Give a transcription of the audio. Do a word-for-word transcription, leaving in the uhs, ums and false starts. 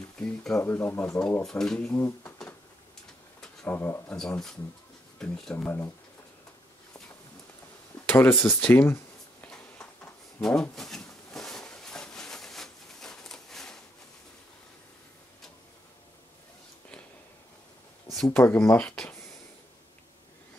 Die Kabel nochmal sauber verlegen. Aber ansonsten bin ich der Meinung, tolles System. Ja. Super gemacht.